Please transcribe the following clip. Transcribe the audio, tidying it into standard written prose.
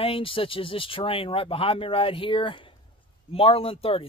Such as this terrain right behind me right here, Marlin 30.